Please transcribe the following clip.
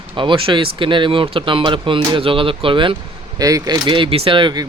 অবশ্যই স্ক্রিনের এই মুহূর্ত নাম্বারে ফোন দিয়ে যোগাযোগ করবেন। এই এই বিচারের।